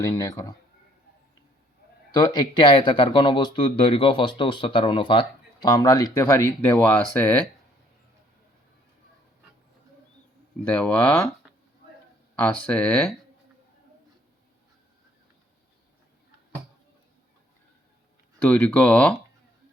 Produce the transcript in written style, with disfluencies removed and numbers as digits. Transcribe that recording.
নির্ণয় করো। তো একটি আয়তাকার ঘনবস্তুর দৈর্ঘ্য, প্রস্থ, উচ্চতার অনুপাত। তো আমরা লিখতে পারি দেওয়া আছে দৈর্ঘ্য।